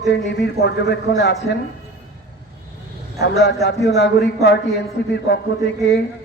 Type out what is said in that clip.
নিবিড় পর্যবেক্ষণে আছেন। আমরা জাতীয় নাগরিক পার্টি এনসিপির পক্ষ থেকে।